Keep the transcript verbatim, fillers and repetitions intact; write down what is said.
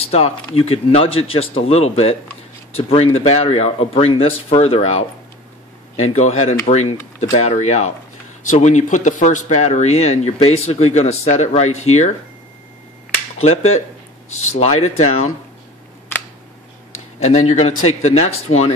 Stuck, you could nudge it just a little bit to bring the battery out, or bring this further out, and go ahead and bring the battery out. So when you put the first battery in, you're basically gonna set it right here, clip it, slide it down, and then you're gonna take the next one.